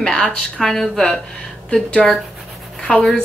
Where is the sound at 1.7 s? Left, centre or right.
Left.